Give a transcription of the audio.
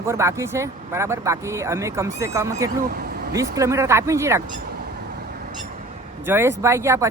બાકી છે, બરાબર. બાકી અમે કમસે કમ કેટલું 20 કિલોમીટર કાપીને જરાક જયેશભાઈ ગયા.